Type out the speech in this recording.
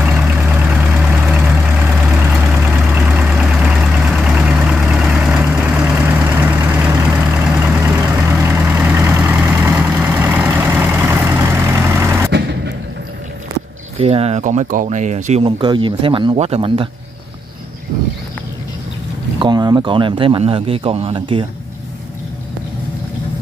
Cái con máy cồ này sử dụng động cơ gì mà thấy mạnh quá trời mạnh ta. Con máy cồ này mình thấy mạnh hơn cái con đằng kia.